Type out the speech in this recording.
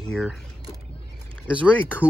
Here. It's really cool.